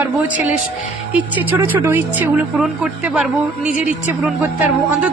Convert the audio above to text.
পারবো, ছেলের ইচ্ছে, ছোট ছোট ইচ্ছেগুলো পূরণ করতে পারবো, নিজের ইচ্ছে পূরণ করতে পারবো অন্তত।